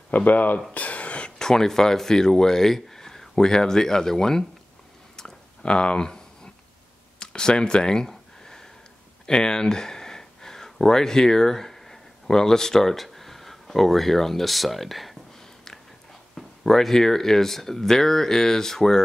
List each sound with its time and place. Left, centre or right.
0.1 s speech: left
0.7 s a sound: left
1.4 s speech: centre
5.1 s chewing: centre
7.2 s a sound: centre
9.2 s speech: centre
16.3 s speech: centre